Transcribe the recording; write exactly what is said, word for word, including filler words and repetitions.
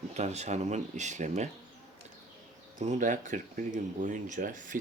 Danışanımın işlemi. Bunu da kırk bir gün boyunca fit.